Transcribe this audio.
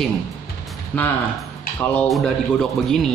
Nah, kalau udah digodok begini,